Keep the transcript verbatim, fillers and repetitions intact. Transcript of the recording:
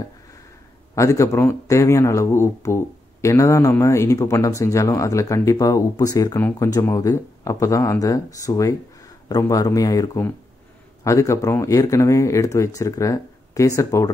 அதுக்கப்புறம் தேவையான அளவு உப்பு. என்னதான் நம்ம இனிப்பு பண்டம் செஞ்சாலும் அதில் கண்டிப்பாக உப்பு சேர்க்கணும் கொஞ்சமாவது, அப்போ தான் அந்த சுவை ரொம்ப அருமையாக இருக்கும். அதுக்கப்புறம் ஏற்கனவே எடுத்து வச்சிருக்கிற கேசர் பவுடர்.